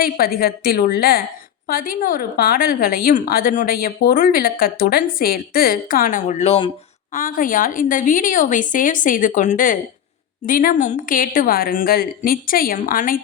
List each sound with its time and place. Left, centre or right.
0.0 s a woman's voice: left